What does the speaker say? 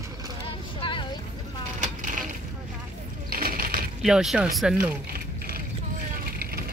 要下山喽。